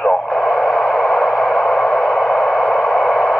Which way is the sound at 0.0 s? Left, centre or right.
Centre.